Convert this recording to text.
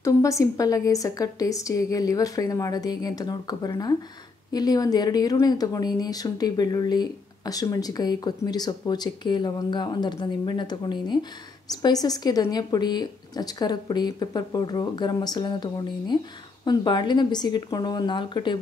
ತುಂಬ ಸಿಂಪಲ್ಲಾಗಿ ಸಖತ್ ಟೇಸ್ಟಿಯಾಗಿ ಲಿವರ್ ಫ್ರೈನ ಮಾಡೋದು ಹೇಗೆ ಅಂತ ನೋಡ್ಕೊಬರೋಣ. ಇಲ್ಲಿ ಒಂದು 2 ಈರುಳ್ಳಿನ ತೊಗೊಂಡಿನಿ, ಶುಂಠಿ, ಬೆಳ್ಳುಳ್ಳಿ, ಹಸಿಮೆಣ್ಸಿನ್ಕಾಯಿ, ಕೊತ್ತಂಬರಿ ಸೊಪ್ಪು, ಚಕ್ಕೆ, ಲವಂಗ, ಒಂದು ಅರ್ಧ ನಿಂಬೆಹಣ್ಣು ತೊಗೊಂಡಿನಿ. ಸ್ಪೈಸಸ್ಗೆ ಧನಿಯಾ ಪುಡಿ, ಅಚ್ಕಾರದ ಪುಡಿ, ಪೆಪ್ಪರ್ ಪೌಡ್ರು, ಗರಂ ಮಸಾಲಾನ ತೊಗೊಂಡಿನಿ. ಒಂದು ಬಾಣಲಿನ ಬಿಸಿಗಿಟ್ಕೊಂಡು ಒಂದು 4 ಟೇಬಲ್